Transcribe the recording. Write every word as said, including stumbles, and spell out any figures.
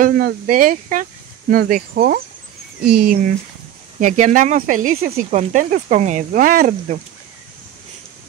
Nos deja, nos dejó y, y aquí andamos felices y contentos con Eduardo.